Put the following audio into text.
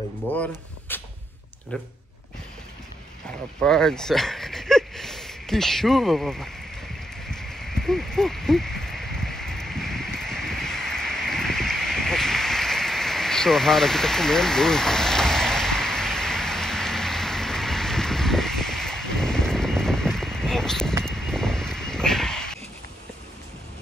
Vai embora. Entendeu? Rapaz do céu. Que chuva, papai. Chorrada aqui tá comendo doido.